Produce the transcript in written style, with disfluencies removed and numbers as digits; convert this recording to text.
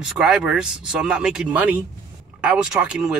Subscribers, so I'm not making money. I was talking with